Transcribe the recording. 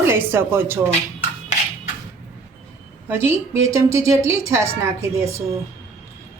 લઈ શકો છો. હજી 2 ચમચી જેટલી છાશ નાખી દેશું.